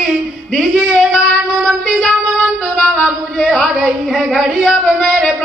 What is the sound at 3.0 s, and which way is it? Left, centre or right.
Speech, centre.